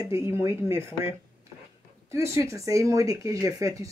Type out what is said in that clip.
De hémorroïdes, mes frères. Tout de suite, c'est hémorroïde que j'ai fait tout.